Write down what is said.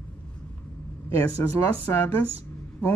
Essas laçadas vão